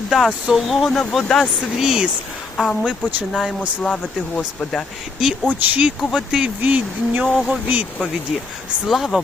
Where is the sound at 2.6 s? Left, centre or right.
Centre.